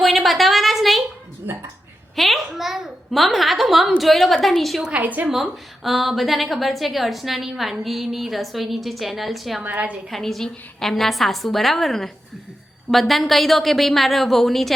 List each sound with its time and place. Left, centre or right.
0.0 s a sound: centre
2.1 s a child's voice: centre
4.8 s a woman's voice: centre
5.3 s a woman's voice: centre
9.6 s a woman's voice: centre
10.1 s a woman's voice: centre